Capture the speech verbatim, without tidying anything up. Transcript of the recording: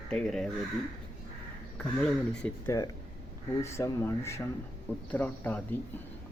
Revathi, Kamalamuni Siddhar, Poosam, Anusham, Uthirattathi.